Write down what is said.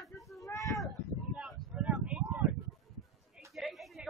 Get some rest.